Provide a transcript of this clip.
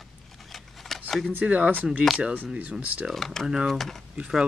So you can see the awesome details in these ones still. I know you've probably